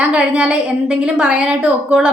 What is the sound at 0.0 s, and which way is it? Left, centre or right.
A woman's voice, right.